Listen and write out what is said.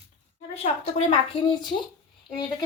এভাবে শক্ত করে মাখিয়ে নিয়েছি। এবার এটাকে